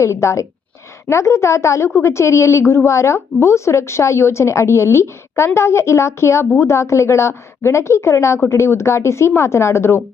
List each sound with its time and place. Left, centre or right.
0.0 s a woman's voice: left